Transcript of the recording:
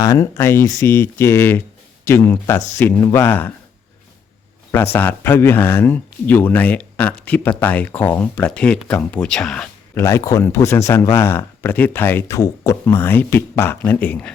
าล ICJ จึงตัดสินว่า ปราสาทพระวิหารอยู่ในอธิปไตยของประเทศกัมพูชา หลายคนพูดสั้นๆว่าประเทศไทยถูกกฎหมายปิดปากนั่นเอง